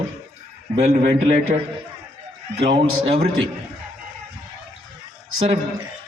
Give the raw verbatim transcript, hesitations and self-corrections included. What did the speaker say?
Well ventilated grounds, everything. సరే.